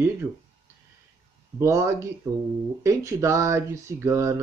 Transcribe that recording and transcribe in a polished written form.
Vídeo, blog, o Entidade Cigana.